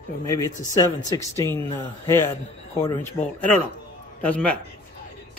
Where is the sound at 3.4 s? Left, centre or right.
Centre.